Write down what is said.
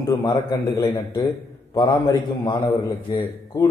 மரக்கன்றுகளை நட்டு பராமரிக்கும் மாணவர்களுக்கு.